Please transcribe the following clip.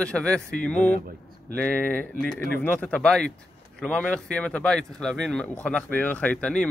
הזה סיימו לבנות את הבית. שלמה המלך סיים את הבית, צריך להבין, הוא חנך בערך האיתנים.